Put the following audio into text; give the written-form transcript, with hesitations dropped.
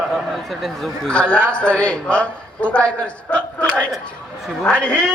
खाल्ला असतं रे. तू काय कर? तू काय करशील? आणि ही.